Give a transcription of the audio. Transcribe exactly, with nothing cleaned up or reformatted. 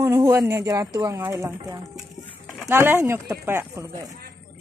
Nuhun yang jalan tuang ai lang tiang. Naleh nyuk tepak ku lugai.